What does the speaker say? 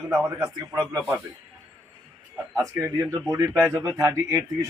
কিন্তু আমাদের কাছ থেকে প্রোডাক্টগুলো পাবেন। আর আজকের এই ডিজাইনটার বডির প্রাইস হবে 38 থেকে।